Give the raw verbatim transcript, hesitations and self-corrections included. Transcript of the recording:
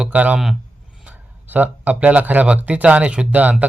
तुकाराम स आपल्याला खऱ्या भक्तीचा आणि शुद्ध अंत.